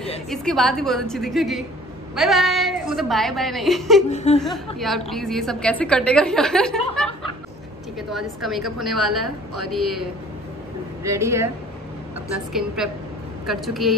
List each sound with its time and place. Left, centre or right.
0.0 s a woman's voice: centre
4.1 s speech: left
4.7 s a woman's voice: centre
8.1 s a woman's voice: centre
11.1 s speech: centre
12.5 s a woman's voice: centre